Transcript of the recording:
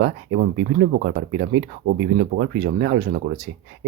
এবং বিভিন্ন প্রকার পিরামিড ও বিভিন্ন প্রকার প্রিজম নিয়ে আলোচনা করেছি।